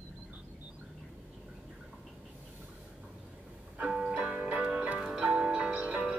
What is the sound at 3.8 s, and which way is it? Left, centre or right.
Music, centre.